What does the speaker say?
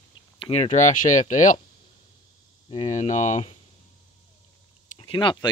Get our drive shaft out, and I cannot think.